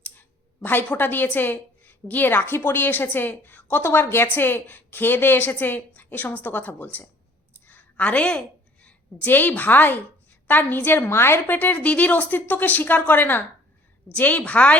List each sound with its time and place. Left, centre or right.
0.0 s a woman's voice: left
3.8 s a woman's voice: left
11.5 s speech: left